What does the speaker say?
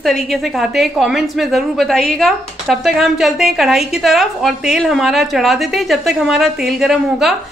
तरीके से खाते हैं कमेंट्स में ज़रूर बताइएगा। तब तक हम चलते हैं कढ़ाई की तरफ और तेल हमारा चढ़ा देते हैं। जब तक हमारा तेल गर्म होगा